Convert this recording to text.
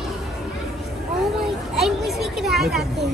Oh my, I wish we could have that thing.